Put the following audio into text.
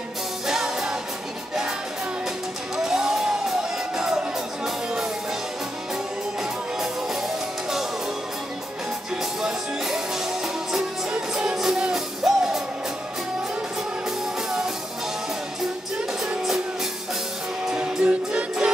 Oh, you know there's no way. Oh, just watch me.